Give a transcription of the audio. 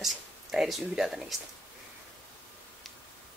Tai edes yhdeltä niistä.